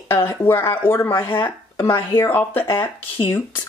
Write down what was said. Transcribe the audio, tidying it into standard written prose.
Where I order my hair off the app, Quute.